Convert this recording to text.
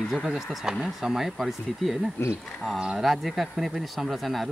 हिजोको जस्तो छैन समय परिस्थिति होइन। राज्यका कुनै पनि संरचनाहरू।